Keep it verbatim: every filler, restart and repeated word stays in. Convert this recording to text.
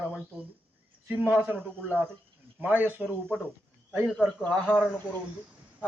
ಮಂತೊಂದು ಸಿಂಹಾಸನಟು ಕುಲ್ಲಾದು ಮಾಯ ಸ್ವರೂಪಟು ಐನ ಕರ್ಕು ಆಹಾರನು ಕೊರೊಂದು.